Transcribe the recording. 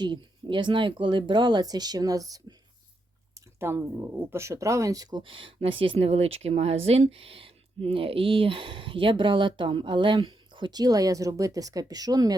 Я знаю, коли брала, це ще в нас там у Першотравенську, у нас є невеличкий магазин, і я брала там, але хотіла я зробити з капюшоном.